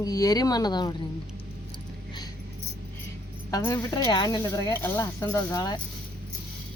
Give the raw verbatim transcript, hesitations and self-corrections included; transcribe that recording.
ಎರಿ ಮಣ್ಣು ಅದಾವ ನೋಡ್ರಿ ಹಿಂಗೆ. ಅದನ್ನ ಬಿಟ್ರೆ ಏನಿಲ್ಲ ಇದ್ರಾಗ, ಎಲ್ಲ ಹಸಂದ ಜೋಳ.